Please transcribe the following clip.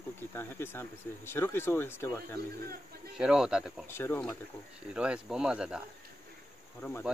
کو کی تان ہے قصہ ہم پیڅھی، شیرو قصو ہیس کیہ واقعہ ہمی؟ شیرو ہو تتے کو۔ شیرو متے کو۔ شیرو ہیس بو مزیدار۔ ہورو متے۔